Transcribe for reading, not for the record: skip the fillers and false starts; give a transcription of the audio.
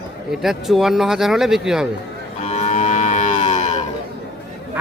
এটা 54,000 হলে বিক্রি হবে।